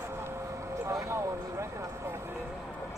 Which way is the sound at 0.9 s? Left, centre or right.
Right.